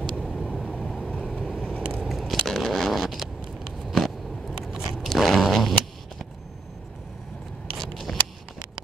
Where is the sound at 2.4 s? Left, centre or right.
Centre.